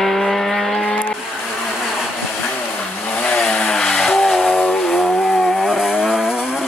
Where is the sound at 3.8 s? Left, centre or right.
Centre.